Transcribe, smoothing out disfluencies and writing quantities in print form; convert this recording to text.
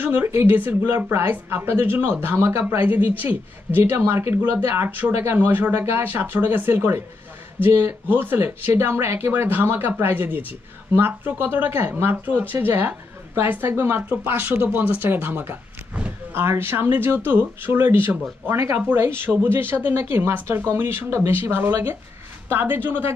সুন্দর এই ড্রেসেরগুলোর প্রাইস আপনাদের জন্য ধামাকা প্রাইজে দিচ্ছি, যেটা মার্কেটগুলোতে 800 টাকা, 900 টাকা, 700 টাকা সেল করে যে হোলসেলে, সেটা আমরা একেবারে ধামাকা প্রাইজে দিয়েছি। মাত্র কত টাকায়? মাত্র হচ্ছে যে প্রাইস থাকবে মাত্র 550 টাকা ধামাকা। আর সামনে যেহেতু 16ই ডিসেম্বর, অনেক আপুরাই সবুজের সাথে নাকি মাস্টার কম্বিনেশনটা বেশি ভালো লাগে, তাদের জন্য থাকবে।